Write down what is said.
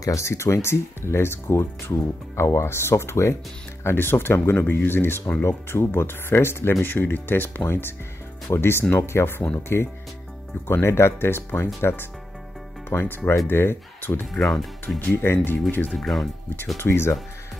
Nokia C20. Let's go to our software, and the software I'm going to be using is Unlocktool. But first, let me show you the test point for this Nokia phone. Okay, you connect that test point, that point right there, to the ground, to GND, which is the ground, with your tweezer.